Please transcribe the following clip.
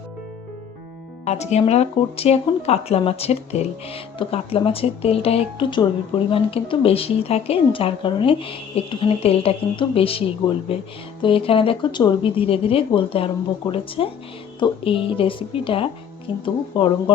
আজকে আমরা করছি এখন কাতলা মাছের তেল। তো কাতলা মাছের তেলটা একটু চর্বির পরিমাণ কিন্তু বেশিই থাকে, যার কারণে একটুখানি তেলটা কিন্তু বেশিই গলবে। তো এখানে দেখো চর্বি ধীরে ধীরে গলতে আরম্ভ করেছে। তো এই রেসিপিটা কিন্তু গরম।